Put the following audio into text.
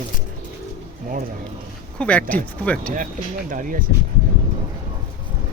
নড় দেখো। খুব অ্যাক্টিভ, খুব অ্যাক্টিভ। একটা দাঁড়িয়ে আছে।